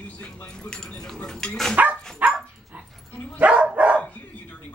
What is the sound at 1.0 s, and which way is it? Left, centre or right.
Cutlery, centre.